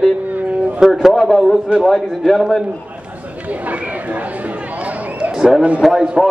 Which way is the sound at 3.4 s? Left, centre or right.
Right.